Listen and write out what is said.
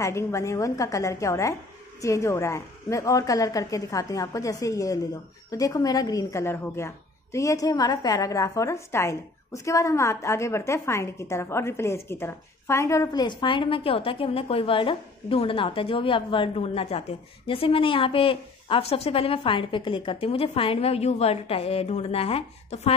Heading बने हुए उनका कलर क्या हो रहा है, चेंज हो रहा है। मैं और कलर करके दिखाती हूँ आपको, जैसे ये ले लो तो देखो मेरा ग्रीन कलर हो गया। तो ये थे हमारा पैराग्राफ और स्टाइल। उसके बाद हम आगे बढ़ते हैं फाइंड की तरफ और रिप्लेस की तरफ। फाइंड और रिप्लेस, फाइंड में क्या होता है कि हमने कोई वर्ड ढूंढना होता है, जो भी आप वर्ड ढूंढना चाहते हो। जैसे मैंने यहाँ पे, आप सबसे पहले मैं फाइंड पे क्लिक करती हूँ, मुझे फाइंड में you word ढूंढना है तो फाइंड।